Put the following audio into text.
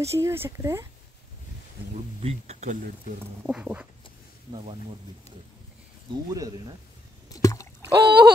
ചെയ്യോ ചക്കര? ബിഗ് കല്ലെടുത്ത്. One more big കല്ല് ദൂരെ എറിയണേ. ഓ.